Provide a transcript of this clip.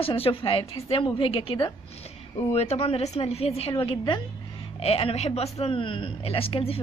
عشان اشوفها، يعني تحسيها مبهجه كده. وطبعا الرسمة اللي فيها دي حلوة جدا. أنا بحب أصلا الاشكال دي في.